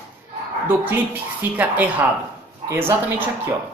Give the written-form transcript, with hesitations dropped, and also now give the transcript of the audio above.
Do clipe fica errado. É exatamente aqui, ó.